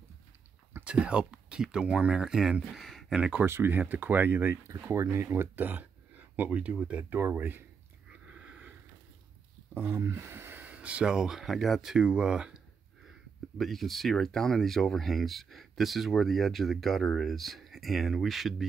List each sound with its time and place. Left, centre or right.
0.8 s speech: centre
2.7 s a sound: centre
3.4 s speech: right
5.6 s speech: right
7.1 s speech: right
8.3 s sniff: centre
9.8 s speech: right
10.7 s speech: right
13.6 s speech: centre